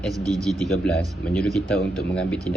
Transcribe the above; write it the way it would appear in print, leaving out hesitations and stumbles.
SDG 13 menyuruh kita untuk mengambil tindakan.